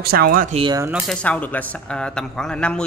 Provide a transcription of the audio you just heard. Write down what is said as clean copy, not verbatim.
Sau á, thì nó sẽ sâu được là tầm khoảng là 50.